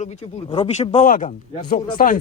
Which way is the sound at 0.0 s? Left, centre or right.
Left.